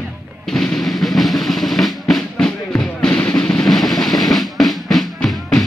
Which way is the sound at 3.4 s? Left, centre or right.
Centre.